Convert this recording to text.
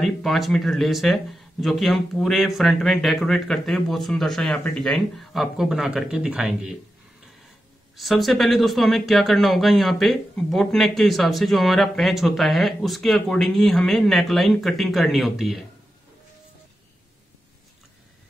5 metre less है जो कि हम पूरे फ्रंट में डेकोरेट करते हुए बहुत सुंदर सा यहाँ पे डिजाइन आपको बना करके दिखाएंगे। सबसे पहले दोस्तों हमें क्या करना होगा, यहाँ पे बोट नेक के हिसाब से जो हमारा पैच होता है उसके अकॉर्डिंग ही हमें नेकलाइन कटिंग करनी होती है।